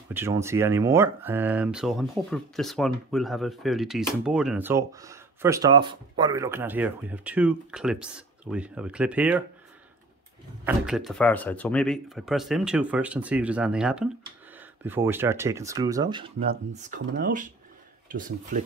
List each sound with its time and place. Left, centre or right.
0.1 s speech: centre
10.6 s speech: centre; by 18.6 s right